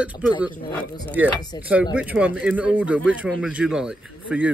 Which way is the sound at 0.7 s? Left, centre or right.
Centre.